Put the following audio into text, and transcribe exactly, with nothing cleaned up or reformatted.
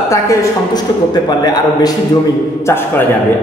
তাকে সন্তুষ্ট করতে পারলে আরো বেশি জমি চাষ করা যাবে।